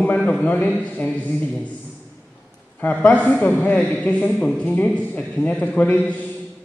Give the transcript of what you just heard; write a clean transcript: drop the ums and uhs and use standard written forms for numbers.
Woman of knowledge and resilience. Her pursuit of higher education continued at Kenyatta College.